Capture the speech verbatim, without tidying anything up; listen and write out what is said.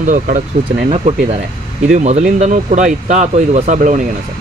ಒಂದು ಖಡಕ್ ಸೂಚನೆಯನ್ನು ಕೊಟ್ಟಿದ್ದಾರೆ. ಇದು ಮೊದಲಿಂದನೂ ಕೂಡ ಇತ್ತಾ ಅಥವಾ ಇದು ಹೊಸ ಬೆಳವಣಿಗೆನಾ ಸರ್?